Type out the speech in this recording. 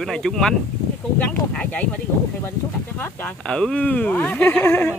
Bữa nay chúng mánh. Cái cố gắng của Khải chạy mà đi rủ thầy Bình xuống đập cho hết trời. Ừ.